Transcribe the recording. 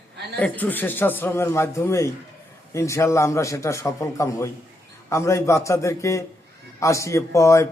একটু স্বেচ্ছাশ্রমের মাধ্যমেই ইনশাল্লাহ আমরা সেটা সফল কাম হই। আমরা এই বাচ্চাদেরকে আসিয়ে পয়।